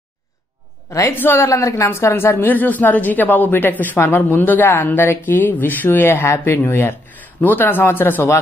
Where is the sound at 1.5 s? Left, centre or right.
Left.